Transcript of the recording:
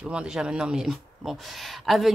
Moment déjà maintenant, mais bon, à venir.